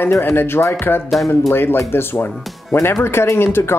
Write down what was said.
And a dry cut diamond blade like this one. Whenever cutting into